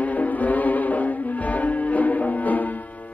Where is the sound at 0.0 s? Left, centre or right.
Left.